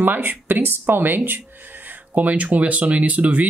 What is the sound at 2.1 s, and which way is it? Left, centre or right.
Speech, right.